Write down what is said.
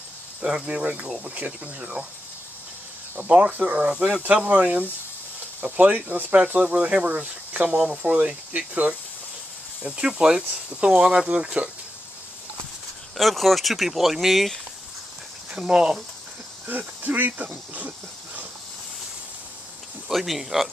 That have to be a red gold, but ketchup in general. A box or a thing, a tub of onions, a plate and a spatula where the hamburgers come on before they get cooked, and two plates to put them on after they're cooked. And of course, two people like me and Mom to eat them. Like me.